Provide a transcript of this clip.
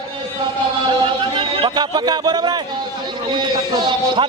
पका पका बरोबर आहे.